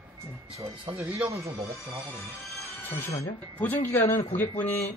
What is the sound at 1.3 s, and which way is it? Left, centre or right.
Speech, right.